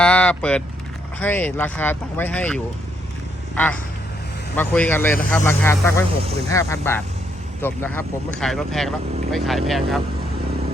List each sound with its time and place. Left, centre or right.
0.0 s vehicle: centre
1.2 s speech: centre